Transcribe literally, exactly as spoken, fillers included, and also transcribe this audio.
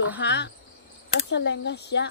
Ha, kasalenga siya.